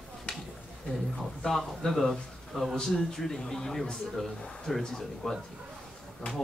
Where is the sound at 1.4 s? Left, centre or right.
Centre.